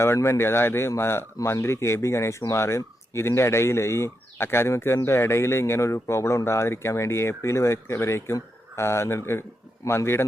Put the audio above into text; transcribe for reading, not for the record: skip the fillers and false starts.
Government, അതായത് മന്ത്രി KB Ganesh Kumar ഇതിന്റെ ഇടയിൽ, ഈ അക്കാദമിക്കിന്റെ ഇടയിൽ ഇങ്ങനെ ഒരു പ്രോബ്ലം ഉണ്ടാകാതിരിക്കാൻ വേണ്ടി ഏപ്രിൽ വരേക്കും മന്ത്രിയുടെ.